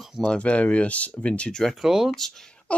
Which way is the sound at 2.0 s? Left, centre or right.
Centre.